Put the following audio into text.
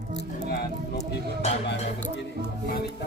งานโลกีก็ตามมาแบบเมื่อกี้นี่มานี่